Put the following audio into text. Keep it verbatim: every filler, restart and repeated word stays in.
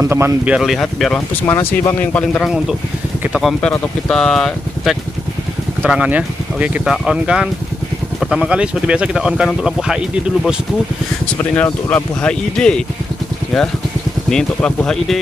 Teman-teman biar lihat, biar lampu mana sih bang yang paling terang untuk kita compare atau kita cek keterangannya. Oke, kita on kan. Pertama kali seperti biasa kita on kan untuk lampu H I D dulu bosku. Seperti ini untuk lampu H I D ya. Ini untuk lampu H I D.